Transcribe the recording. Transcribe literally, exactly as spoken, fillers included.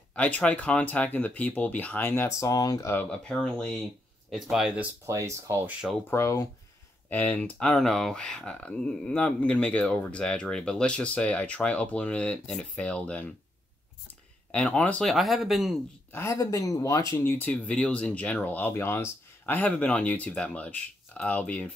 I tried contacting the people behind that song. Uh, apparently, it's by this place called ShowPro. And I don't know, I'm not gonna make it over-exaggerated, but let's just say I tried uploading it and it failed. And and honestly, I haven't been I haven't been watching YouTube videos in general. I'll be honest. I haven't been on YouTube that much. I'll be